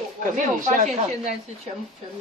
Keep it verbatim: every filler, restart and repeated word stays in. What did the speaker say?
我没有发现现在是全全。